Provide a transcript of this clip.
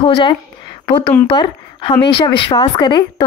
हो जाए, वो तुम पर हमेशा विश्वास करे। तो।